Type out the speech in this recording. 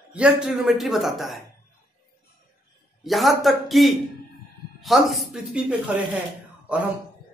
यह ट्रिग्नोमेट्री बताता है। यहां तक कि हम इस पृथ्वी पे खड़े हैं और हम